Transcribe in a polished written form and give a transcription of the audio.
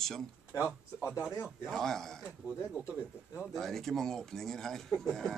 Kjønn. Ja, så, det er det, ja. Ja. Og det er godt å vite. Ja, Det er ikke mange åpninger her. Det